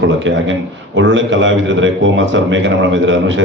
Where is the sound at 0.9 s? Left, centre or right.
Right.